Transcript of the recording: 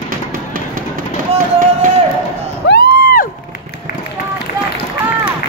Come on, Lily! Woo!